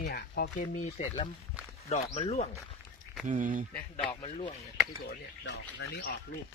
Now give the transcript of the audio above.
เนี่ยพอเคมีเสร็จแล้ว ดอกมันร่วง นะดอกมันร่วงเนี่ยพี่โสเนี่ยดอกตอนนี้ออกลูก